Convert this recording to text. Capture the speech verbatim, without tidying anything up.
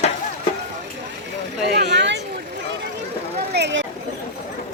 হয়ে গিয়েছে।